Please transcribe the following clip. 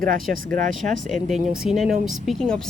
Gracias, gracias. And then yung cinnamon, speaking of